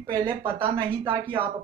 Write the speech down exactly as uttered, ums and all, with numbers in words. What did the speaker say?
पहले पता नहीं था कि आप।